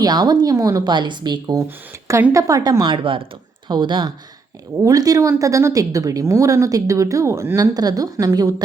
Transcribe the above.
ಯಾವ ನಿಯಮವನ್ನು ಪಾಲಿಸಬೇಕು? ಕಂಠಪಾಠ ಮಾಡಬಾರ್ದು, ಹೌದಾ? ಉಳಿದಿರುವಂಥದ್ದನ್ನು ತೆಗೆದು ಬಿಡಿ, ಮೂರನ್ನು ತೆಗೆದುಬಿಟ್ಟು ನಂತರದ್ದು ನಮಗೆ ಉತ್ತರ.